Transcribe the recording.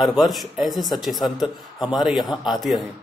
हर वर्ष ऐसे सच्चे संत हमारे यहाँ आते रहें।